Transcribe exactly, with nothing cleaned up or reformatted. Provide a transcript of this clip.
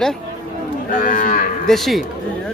দেশি।